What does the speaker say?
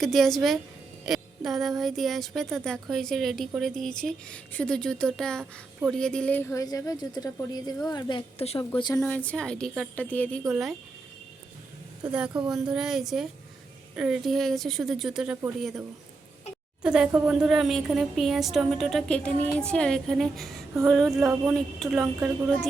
দিয়ে আসবে, দাদা ভাই দিয়ে আসবে। তো দেখো এই যে রেডি করে দিয়েছি, শুধু জুতোটা পরিয়ে দিলেই হয়ে যাবে। জুতোটা পরিয়ে দেবো, আর ব্যাগ তো সব গোছানো হয়েছে, আইডি কার্ডটা দিয়ে দিই গলায়। তো দেখো বন্ধুরা, এই যে রেডি হয়ে গেছে, শুধু জুতোটা পরিয়ে দেবো। তো দেখো বন্ধুরা, আমি এখানে পেঁয়াজ টমেটোটা কেটে নিয়েছি, আর এখানে হলুদ, লবণ, একটু লঙ্কার গুঁড়ো দিয়ে।